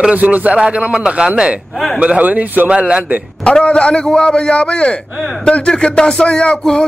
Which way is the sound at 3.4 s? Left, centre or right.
Left.